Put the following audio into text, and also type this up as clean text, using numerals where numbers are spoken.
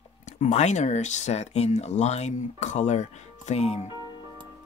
Miner set in lime color theme.